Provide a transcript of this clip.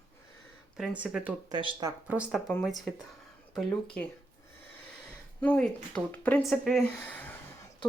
В принципі, тут теж так. Просто помить від пилюки. Ну і тут, в принципі, тут.